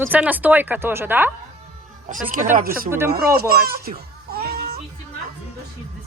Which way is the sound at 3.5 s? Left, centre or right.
Right.